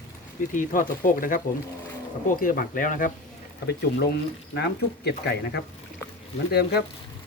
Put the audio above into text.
วิธีทอดสะโพกนะครับ ผมสะโพกที่หมักแล้วนะครับเอาไปจุ่มลงน้ำชุบเกล็ดไก่นะครับ เหมือนเดิมครับ